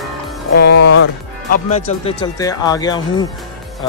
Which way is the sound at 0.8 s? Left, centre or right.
Left.